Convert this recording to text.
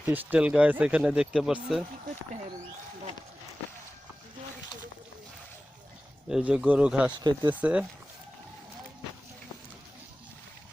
ফিস্টেল গাছ এখানে দেখতে পাচ্ছেন। এই যে গরু ঘাস খাইতেছে।